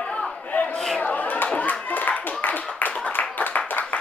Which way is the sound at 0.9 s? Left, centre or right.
Left.